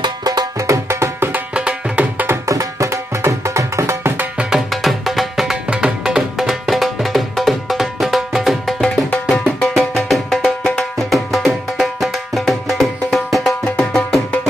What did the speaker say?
(no speech)